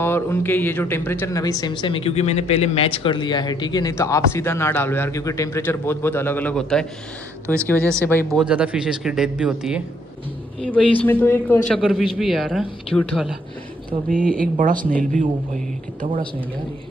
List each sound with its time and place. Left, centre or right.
0.0 s a man's voice: centre
13.8 s speech: right